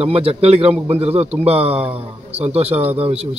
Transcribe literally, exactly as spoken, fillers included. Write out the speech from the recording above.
ನಮ್ಮ ಜಕ್ನಳ್ಳಿ ಗ್ರಾಮಕ್ಕೆ ಬಂದಿರೋದು ತುಂಬ ಸಂತೋಷದ ವಿಷ.